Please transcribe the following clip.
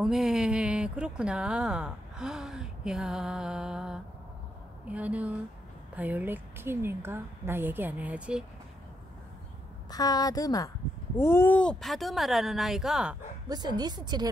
어메, 그렇구나. 야, 얘는 바이올렛 퀸인가? 나 얘기 안 해야지. 파드마. 오, 파드마라는 아이가 무슨 니스칠.